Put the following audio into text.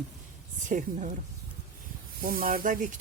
Sevmiyorum. Bunlar da.